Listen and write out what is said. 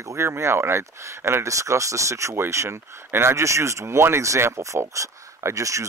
Hear me out. And I discussed the situation, and I just used one example, folks. I just used